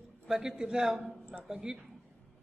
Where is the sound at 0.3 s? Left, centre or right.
Centre.